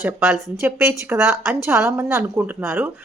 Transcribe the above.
చెప్పాల్సింది చెప్పేయచ్చు కదా అని చాలామంది అనుకుంటున్నారు.